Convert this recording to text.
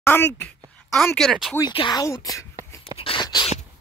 I'm gonna tweak out.